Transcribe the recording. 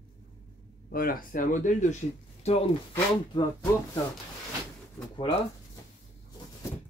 Voilà, c'est un modèle de chez Thorn ou Thorn, peu importe. Donc voilà.